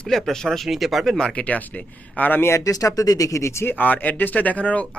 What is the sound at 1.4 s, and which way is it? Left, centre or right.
Speech, left.